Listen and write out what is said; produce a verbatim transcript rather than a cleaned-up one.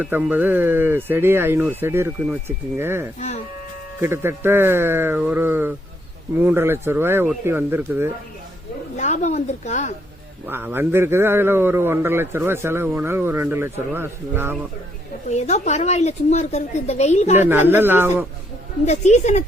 நூற்றம்பது செடி ஐநூறு செடி இருக்குன்னு வச்சுக்கோங்க. ஆ. கிட்டத்தட்ட ஒரு மூன்றரை லட்சம் ரூபாயை ஒட்டி வந்திருக்குது. லாபம் வந்திருக்கா? வ- வந்திருக்குது. அதில் ஒரு ஒன்றரை லட்ச ரூபா செலவு போனாலும் ஒரு ரெண்டு லட்ச ரூபா லாபம். அப்ப ஏதோ பரவாயில்ல, சும்மா இருக்கிறதுக்கு இந்த வெயில் காலத்துல இல்லை, நல்ல இந்த லாபம். இந்த சீசனை.